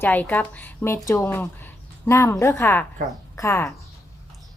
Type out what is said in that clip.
ใจกับแม่จง นำเด้อค่ะ ครับ ค่ะ